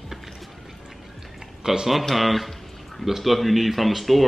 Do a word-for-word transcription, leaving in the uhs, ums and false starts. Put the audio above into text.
Cause sometimes the stuff you need from the store.